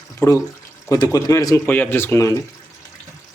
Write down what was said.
ఇప్పుడు కొద్ది కొత్తిమీర వేసుకుని పొయ్యి ఆఫ్ చేసుకుందామండి.